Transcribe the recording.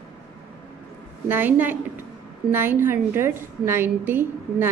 999.